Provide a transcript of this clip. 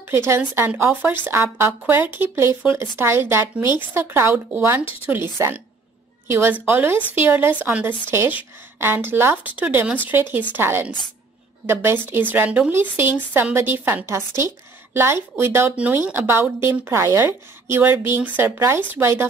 Pretense and offers up a quirky, playful style that makes the crowd want to listen. He was always fearless on the stage and loved to demonstrate his talents. The best is randomly seeing somebody fantastic live without knowing about them prior. You are being surprised by the